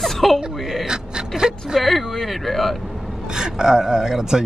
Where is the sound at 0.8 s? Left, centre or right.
Right.